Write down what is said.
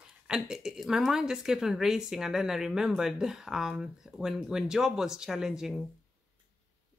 And my mind just kept on racing. And then I remembered when Job was challenging